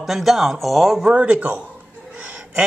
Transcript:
And down or vertical.